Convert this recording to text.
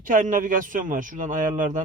İki ayrı navigasyon var. Şuradan ayarlardan.